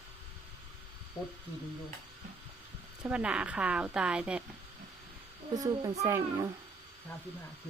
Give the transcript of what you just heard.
อดกินอยู่ ชะบหนาขาวตายแท้ คือสู้เป็นแสงอยู่ 35